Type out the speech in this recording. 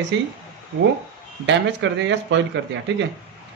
ही वो डैमेज कर दिया या स्पॉइल कर दिया, ठीक है।